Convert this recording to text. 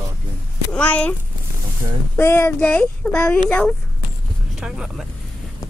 Why? Okay. Way of day about yourself? Talking about my.